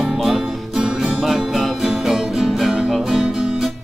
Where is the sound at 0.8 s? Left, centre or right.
Centre.